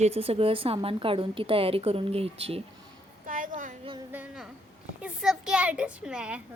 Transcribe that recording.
पूजेचं सगळं सामान काढून ती तयारी करून घ्यायची. काय म्हणते ना, इस सब की आर्टिस्ट मैं हूँ.